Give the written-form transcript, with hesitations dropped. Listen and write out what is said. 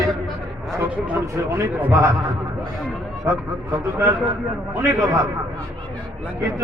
সব মানুষের অনেক অভাব, সততার অনেক অভাব, কিন্তু।